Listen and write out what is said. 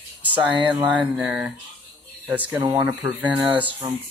cyan line there that's going to want to prevent us from